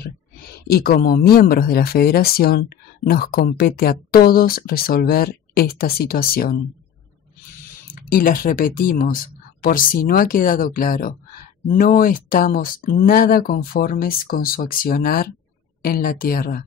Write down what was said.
Y como miembros de la Federación nos compete a todos resolver esta situación. Y les repetimos, por si no ha quedado claro, no estamos nada conformes con su accionar en la Tierra.